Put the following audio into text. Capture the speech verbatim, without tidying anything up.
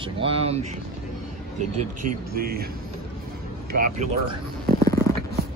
Lounge. They did keep the popular.